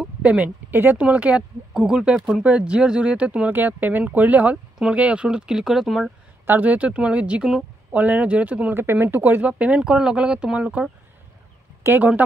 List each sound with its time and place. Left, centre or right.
0.0 s speech: centre
6.4 s speech: right
11.8 s speech: right